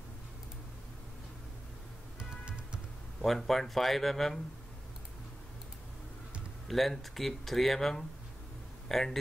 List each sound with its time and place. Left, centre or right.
2.4 s music: right
3.2 s speech: centre
6.7 s a man's voice: centre